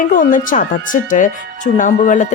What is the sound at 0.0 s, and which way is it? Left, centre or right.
Speech, left.